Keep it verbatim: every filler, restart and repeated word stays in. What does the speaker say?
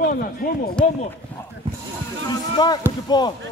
On, lads, one more, one more. Be smart with the ball.